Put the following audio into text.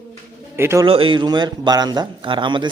এটা হলো এই রুমের বারান্দা। আর আমাদের।